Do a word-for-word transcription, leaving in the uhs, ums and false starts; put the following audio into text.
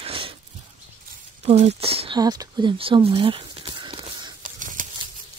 But I have to put them somewhere.